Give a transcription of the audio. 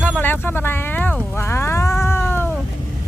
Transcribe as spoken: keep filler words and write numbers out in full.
เข้ามาแล้วเข้ามาแล้ว ว้าว